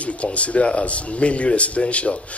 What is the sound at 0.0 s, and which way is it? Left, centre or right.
Speech, left.